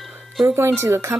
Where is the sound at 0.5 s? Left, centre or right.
Right.